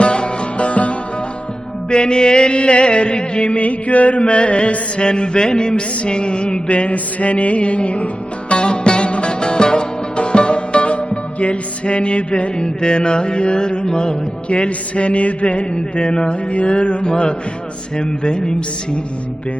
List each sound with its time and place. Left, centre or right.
0.0 s music: left
1.9 s mantra: left
3.6 s music: left
4.2 s mantra: left
6.7 s music: left
8.5 s music: left
12.5 s mantra: left
15.7 s mantra: left
16.5 s mantra: left
17.9 s speech: left